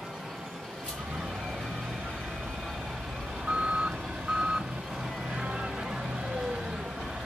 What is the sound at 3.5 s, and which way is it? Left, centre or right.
Reversing beeps, right.